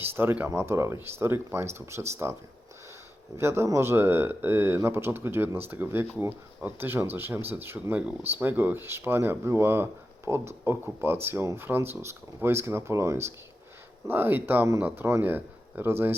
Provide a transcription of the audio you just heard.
Historyk amator, ale historyk Państwu przedstawię. Wiadomo, że na początku XIX wieku, od 1807-8 Hiszpania była pod okupacją francuską, wojsk napoleońskich. No i tam na tronie rodzeństwa.